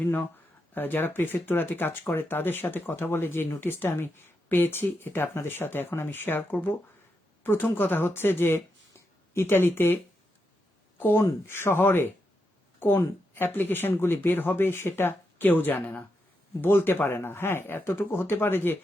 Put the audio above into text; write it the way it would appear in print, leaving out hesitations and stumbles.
বিভিন্ন যারা প্রিফেক্তুরাতে কাজ করে তাদের সাথে কথা বলে যে নোটিশটা আমি পেয়েছি, এটা আপনাদের সাথে এখন আমি শেয়ার করব। প্রথম কথা হচ্ছে যে ইটালিতে কোন শহরে কোন অ্যাপ্লিকেশনগুলি বের হবে সেটা কেউ জানে না, বলতে পারে না। হ্যাঁ, এতটুকু হতে পারে যে